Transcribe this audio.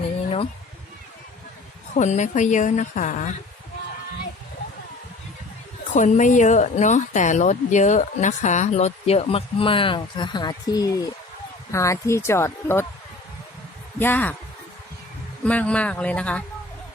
นี้เนาะ คนไม่ค่อยเยอะนะคะ คนไม่เยอะเนาะแต่รถเยอะนะคะรถเยอะมากๆค่ะหาที่จอดรถ ยาก มากๆเลยนะคะ